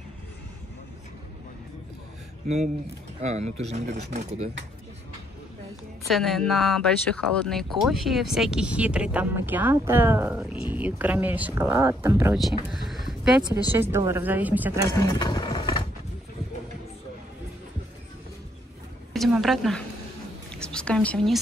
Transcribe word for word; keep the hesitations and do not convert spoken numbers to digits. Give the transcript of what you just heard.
Ну, а, ну ты же не любишь моку, да? Цены на большой холодный кофе, всякий хитрый, там макиато и карамель, шоколад, там прочее. пять или шесть долларов, в зависимости от размера. Идем обратно, спускаемся вниз.